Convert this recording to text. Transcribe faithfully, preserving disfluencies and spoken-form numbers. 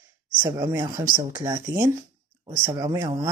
سبعمائة وخمسة وثلاثين وسبعمائة.